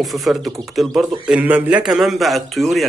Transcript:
وفي فرد كوكتيل برضو. المملكة منبع الطيور يا.